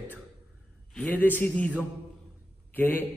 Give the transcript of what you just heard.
Y he decidido que.